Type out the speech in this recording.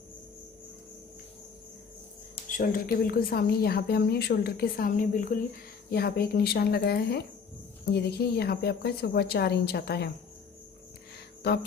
Shoulder के बिल्कुल सामने यहाँ पे हमने शोल्डर के सामने बिल्कुल यहाँ पे एक निशान लगाया है। ये देखिए यहाँ पे आपका 4.25 इंच आता है। तो आप